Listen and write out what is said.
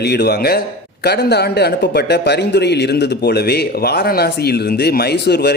வெளியிடுவாங்க. கடந்த ஆண்டு அனுப்பப்பட்ட பரிந்துரையில் இருந்தது போலவே வாரணாசியிலிருந்து மைசூர் வரை.